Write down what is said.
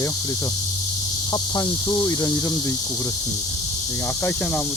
그래서 합환수 이런 이름도 있고 그렇습니다. 여기 아카시아 나무.